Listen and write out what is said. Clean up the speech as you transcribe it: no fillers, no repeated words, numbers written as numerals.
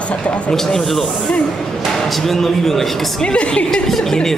もうちょっと今ちょっと自分の身分が低すぎて言えねえ。